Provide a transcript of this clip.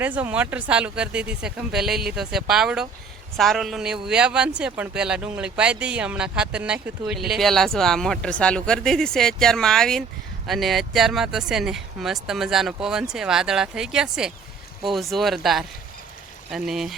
જો મોટર ચાલુ કરી દીધી છે, ખંભે લઈ લીધો છે પાવડો. સારોલું ને એવું વ્યાવવાનું છે, પણ પેલા ડુંગળી પાઈ દઈએ. હમણાં ખાતર નાખ્યું હતું એટલે પેલા જો આ મોટર ચાલુ કરી દીધી છે અત્યારમાં આવીને. અને અત્યારમાં તો છે ને મસ્ત મજાનો પવન છે, વાદળા થઈ ગયા છે બહુ જોરદાર. અને